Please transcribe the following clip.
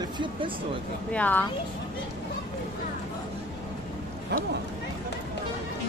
Der viertbeste heute. Ja. Hammer.